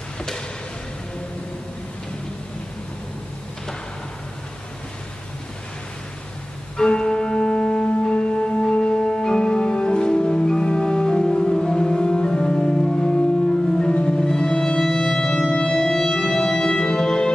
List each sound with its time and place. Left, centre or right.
6.8 s music: centre